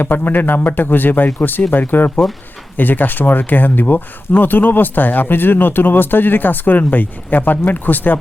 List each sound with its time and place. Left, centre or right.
0.0 s speech: left